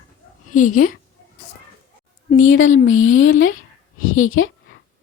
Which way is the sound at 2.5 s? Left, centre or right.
Left.